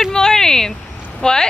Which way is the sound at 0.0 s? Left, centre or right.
Centre.